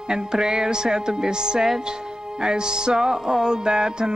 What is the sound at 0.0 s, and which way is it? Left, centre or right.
A woman's voice, right.